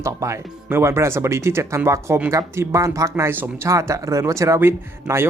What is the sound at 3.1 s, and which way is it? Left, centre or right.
Speech, right.